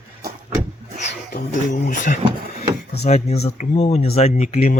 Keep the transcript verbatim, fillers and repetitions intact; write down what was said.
Що там, дивимося? Задні затумовані, задній клімат.